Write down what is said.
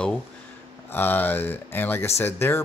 And like I said, they're